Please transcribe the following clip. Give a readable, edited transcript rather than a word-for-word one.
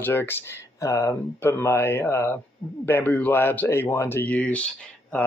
Projects, put my Bambu Labs A1 to use.